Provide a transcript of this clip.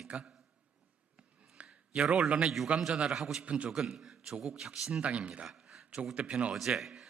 여러 언론에 유감 전화를 하고 싶은 쪽은 조국혁신당입니다. 조국 대표는 어제